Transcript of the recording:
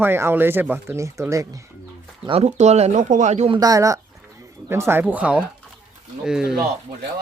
ห้อยเอาเลยใช่ปะตัวนี้ตัวเล็กนี่ เอาทุกตัวเลยนกเพราะว่าอายุมันได้แล้ว เป็นสายภูเขา นกหลอกหมดแล้ว.